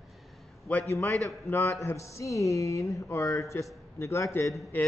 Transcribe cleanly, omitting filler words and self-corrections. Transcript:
What you might have not have seen or just neglected